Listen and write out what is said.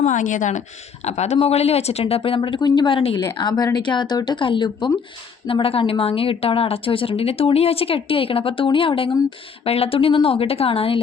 വാങ്ങിയതാണ്. അപ്പോൾ അത് മുകളിൽ വെച്ചിട്ടുണ്ട്. അപ്പോൾ നമ്മുടെ ഒരു കുഞ്ഞു ഭരണിയില്ലേ, ആ ഭരണിക്കകത്തോട്ട് കല്ലുപ്പും നമ്മുടെ കണ്ണിമാങ്ങയും ഇട്ട് അവിടെ അടച്ചു വെച്ചിട്ടുണ്ട്. ഇനി തുണി വെച്ച് കെട്ടി വയ്ക്കണം. അപ്പോൾ തുണി അവിടെയെങ്ങും വെള്ളത്തുണിയൊന്നും നോക്കിയിട്ട് കാണാനില്ല.